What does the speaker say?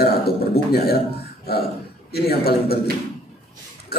Atau perbupnya ya. Ini yang paling penting.